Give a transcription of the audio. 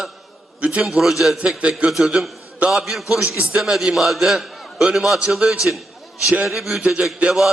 Bütün projeleri tek tek götürdüm. Daha bir kuruş istemediğim halde önüm açıldığı için şehri büyütecek deva.